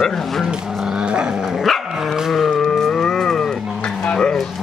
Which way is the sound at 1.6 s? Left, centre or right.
Centre.